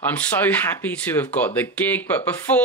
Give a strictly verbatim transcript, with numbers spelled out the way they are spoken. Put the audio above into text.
I'm so happy to have got the gig, but before